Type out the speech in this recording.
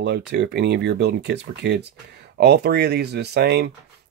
Below too if any of you are building kits for kids. All three of these are the same.